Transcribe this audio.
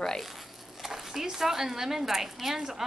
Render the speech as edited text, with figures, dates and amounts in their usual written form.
Right. Sea salt and lemon by Hands